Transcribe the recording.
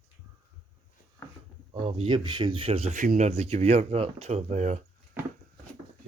Abi ya bir şey düşerse filmlerdeki gibi ya, tövbe ya.